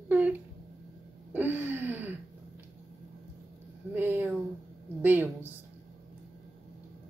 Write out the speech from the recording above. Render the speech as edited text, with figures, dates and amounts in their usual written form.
Meu Deus.